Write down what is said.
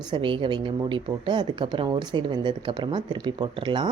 வேக வைங்க மூடி போட்டு. அதுக்கப்புறம் ஒரு சைடு வெந்ததுக்கப்புறமா திருப்பி போட்டுடலாம்.